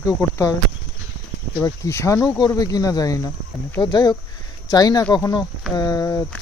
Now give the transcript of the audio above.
করতে হবে। এবার কিষানও করবে কি না জানি না। তো যাই হোক, চাই না কখনো।